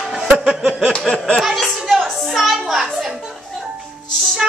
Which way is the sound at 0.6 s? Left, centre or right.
Centre.